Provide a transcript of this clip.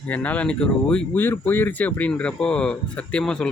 என்னால் அன்றைக்கி ஒரு உயிர் போயிருச்சு அப்படின்றப்போ சத்தியமாக சொல்கிறேன்.